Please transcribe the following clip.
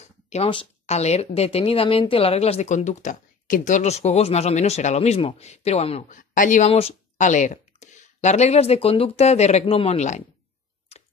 Y vamos a leer detenidamente las reglas de conducta, que en todos los juegos más o menos será lo mismo. Pero bueno, allí vamos a leer. Las reglas de conducta de Regnum Online.